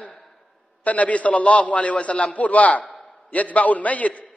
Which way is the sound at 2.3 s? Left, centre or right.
Left.